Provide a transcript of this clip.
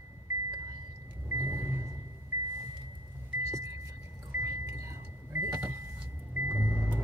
Go ahead. We just gotta fucking crank it out. Ready?